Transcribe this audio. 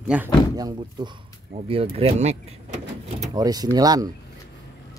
Ya, yang butuh mobil Gran Max orisinilan.